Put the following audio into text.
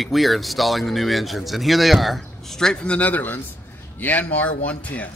We are installing the new engines, and here they are, straight from the Netherlands, Yanmar 110.